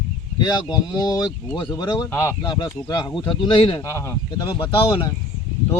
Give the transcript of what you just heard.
કે આ ગામમાં એક ભૂવો છે, બરોબર? હા. એટલે આપણા છોકરા હગું થતું નહીં ને, હા હા કે તમે બતાવો ને તો.